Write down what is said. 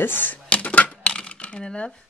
This. And I love.